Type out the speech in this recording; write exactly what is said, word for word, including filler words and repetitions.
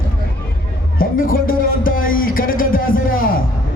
ಹಮ್ಮಿಕೊಂಡಿರುವಂತಹ ಈ ಕನಕದಾಸರ.